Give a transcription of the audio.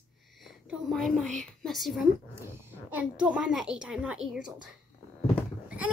Don't mind my messy room. And don't mind that 8. I'm not 8 years old.